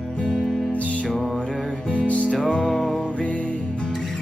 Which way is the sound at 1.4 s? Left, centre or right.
Left.